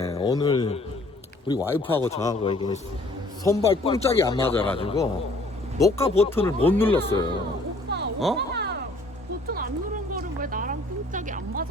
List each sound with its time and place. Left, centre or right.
0.0 s a man's voice: centre
4.8 s speech: centre
8.5 s cat: right
9.5 s a sound: right